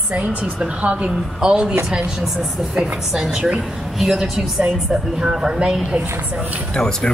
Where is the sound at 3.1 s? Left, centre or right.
Right.